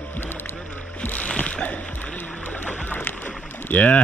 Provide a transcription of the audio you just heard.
Yeah.